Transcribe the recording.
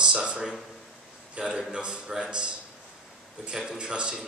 Suffering, he uttered no threats, but kept entrusting.